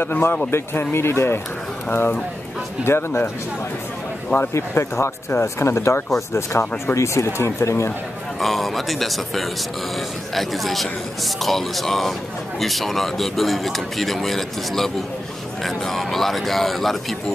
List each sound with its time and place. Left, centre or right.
0.0 s speech: left
4.6 s speech: left
8.4 s speech: centre